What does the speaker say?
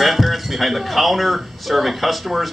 Grandparents behind the counter serving customers.